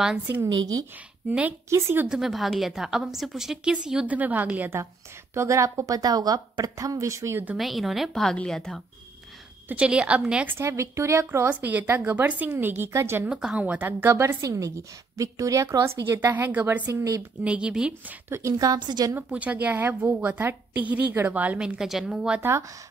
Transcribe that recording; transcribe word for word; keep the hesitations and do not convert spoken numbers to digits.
सिंह नेगी ने किस युद्ध में भाग लिया था? अब हमसे पूछ रहे किस युद्ध में भाग लिया था, तो अगर आपको पता होगा प्रथम विश्व युद्ध में इन्होंने भाग लिया था। तो चलिए अब नेक्स्ट है, विक्टोरिया क्रॉस विजेता गब्बर सिंह नेगी का जन्म कहाँ हुआ था? गब्बर सिंह नेगी विक्टोरिया क्रॉस विजेता है गब्बर सिंह नेगी भी, तो इनका हमसे जन्म पूछा गया है, वो हुआ था टिहरी गढ़वाल में इनका जन्म हुआ था।